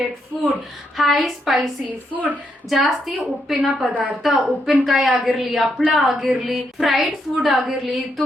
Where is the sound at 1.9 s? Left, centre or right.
Right.